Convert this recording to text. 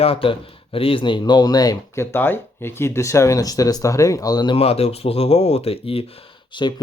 Різний no-name Китай, який дешевий на 400 гривень, але нема де обслуговувати і ще й.